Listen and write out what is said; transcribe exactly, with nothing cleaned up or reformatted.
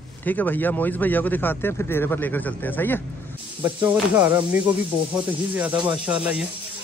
ठीक है भैया, मोइज़ भैया को दिखाते हैं, फिर डेरे पर लेकर चलते हैं। सही है, बच्चों को दिखा रहा, अम्मी को भी बहुत ही ज़्यादा माशाअल्लाह ये।